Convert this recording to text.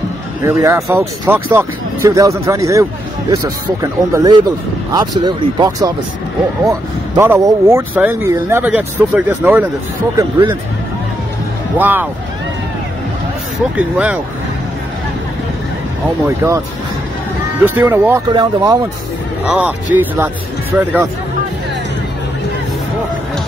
Here we are, folks, Tok Stock 2022. This is fucking unbelievable. Absolutely box office. Oh, not a word fail me. You'll never get stuff like this in Ireland. It's fucking brilliant. Wow. Fucking wow. Oh my God. I'm just doing a walk around the moment. Oh, Jesus, lads. I swear to God. Fuck.